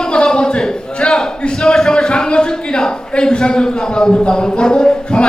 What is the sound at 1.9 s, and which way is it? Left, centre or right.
A man's voice, centre.